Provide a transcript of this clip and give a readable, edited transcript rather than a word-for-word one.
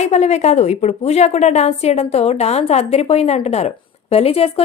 పల్లవే కాదు, ఇప్పుడు పూజ కూడా డాన్స్ చేయడంతో డాన్స్ అద్దరిపోయింది అంటున్నారు. పెళ్లి చేసుకుని.